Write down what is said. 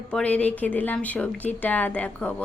পরে রেখে দিলাম সবজিটা। দেখো।